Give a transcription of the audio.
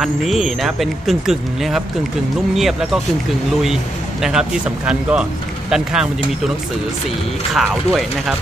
อันนี้นะเป็นกึ่งๆนะครับกึ่งๆนุ่มเงียบแล้วก็กึ่งๆลุยนะครับที่สำคัญก็ด้านข้างมันจะมีตัวหนังสือสีขาวด้วยนะครับ